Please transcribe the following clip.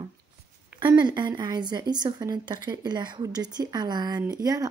أما الآن أعزائي سوف ننتقل إلى حجة ألان. يرى.